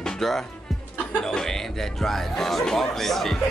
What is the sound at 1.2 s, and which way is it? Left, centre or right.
Chuckle, centre.